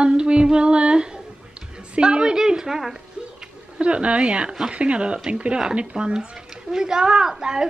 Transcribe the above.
And we will see you. What are we doing tomorrow? I don't know yet. Nothing, I don't think. We don't have any plans. Can we go out though?